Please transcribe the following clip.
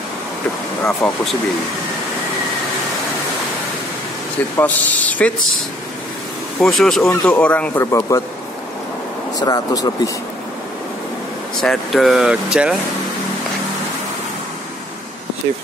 Duh, ora fokus sih. Seat post fits khusus untuk orang berbobot 100 lebih. Saddle gel. Shift.